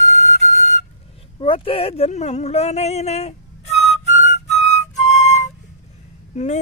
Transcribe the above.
వచ్చే జన్మంలోనైనా. నీ.